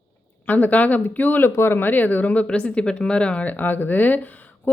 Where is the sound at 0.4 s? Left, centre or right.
Left.